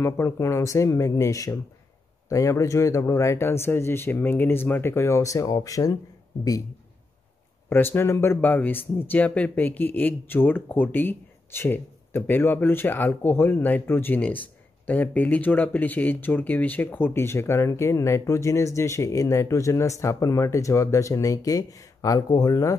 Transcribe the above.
પણ કોણ આવશે? મેગ્નેશિયમ. તો અહીંયા આપણે જોઈએ તો આપણો રાઈટ આન્સર જે છે મેંગેનીઝ માટે કયો આવશે? Option B. પ્રશ્ન નંબર 22, નીચે આપેલ પૈકી એક જોડ ખોટી છે. તો પહેલું આપેલું છે આલ્કોહોલ નાઇટ્રોજિનેસ. તો અહીંયા પહેલી જોડ આપેલી છે એ જ જોડ કેવી છે? ખોટી છે, કારણ કે નાઇટ્રોજિનેસ જે છે એ નાઇટ્રોજનના સ્થાપન માટે જવાબદાર છે, નહીં કે આલ્કોહોલના.